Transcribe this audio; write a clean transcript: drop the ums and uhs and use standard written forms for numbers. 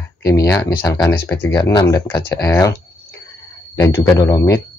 kimia, misalkan SP36 dan KCl, dan juga dolomit.